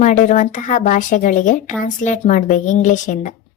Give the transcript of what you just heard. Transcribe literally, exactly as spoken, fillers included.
ಮಾಡಿರುವಂತಹ ಭಾಷೆಗಳಿಗೆ ಟ್ರಾನ್ಸ್ಲೇಟ್ ಮಾಡಬೇಕು ಇಂಗ್ಲಿಷಿಂದ.